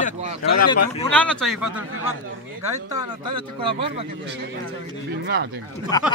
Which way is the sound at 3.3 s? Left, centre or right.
Centre.